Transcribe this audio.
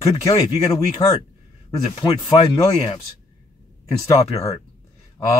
Could kill you if you get a weak heart. What is it, 0.5 milliamps can stop your heart.